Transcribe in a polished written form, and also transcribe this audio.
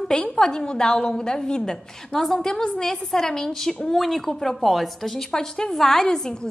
Também podem mudar ao longo da vida. Nós não temos necessariamente um único propósito, a gente pode ter vários, inclusive.